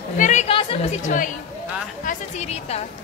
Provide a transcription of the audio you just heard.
Pero ikaw, asan po si Choi? Ha? Asan si Rita?